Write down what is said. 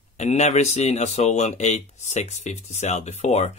I never seen a Solen 8650 cell before.